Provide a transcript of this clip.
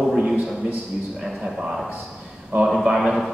Overuse or misuse of antibiotics, environmental.